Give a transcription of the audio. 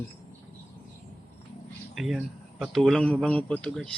Ayan, patulang mabango po to guys.